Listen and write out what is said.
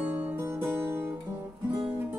(no speech)